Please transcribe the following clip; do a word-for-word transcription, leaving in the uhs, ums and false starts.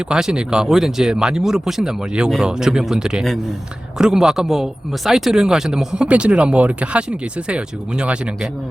있고 하시니까 네. 오히려 이제 많이 물어보신단 말이에요. 역으로 주변 네, 네, 네. 분들이. 네, 네. 그리고 뭐 아까 뭐, 뭐 사이트 이런 거 하셨는데 뭐 홈페이지나 뭐 이렇게 하시는 게 있으세요? 지금 운영하시는 게? 지금.